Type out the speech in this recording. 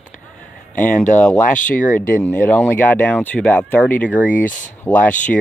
And last year it didn't. It only got down to about 30 degrees last year.